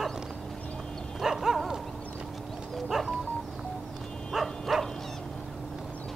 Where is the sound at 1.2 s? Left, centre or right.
Centre.